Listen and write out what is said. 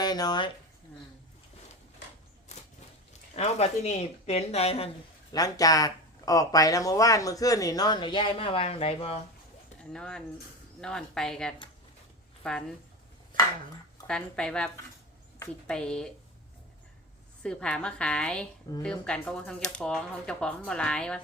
น้อย เอาบัดที่นี่เป็นไดฮันหลังจากออกไปแล้วเมื่อวานเมื่อคืนนี่นอนแล้วย้ายมาวางไดบ่ นอนนอนไปกันฝัน ค่ะ ฝันไปว่าสิไปซื้อผ้ามาขาย อืม เติมกันก็ของเจ้าของของเจ้าของบ่หลายว่า